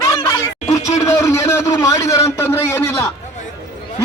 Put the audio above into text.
ಕುರ್ಚಿ ಹಿಡಿದವ್ರು ಏನಾದ್ರೂ ಮಾಡಿದಾರೆ ಅಂತಂದ್ರೆ ಏನಿಲ್ಲ.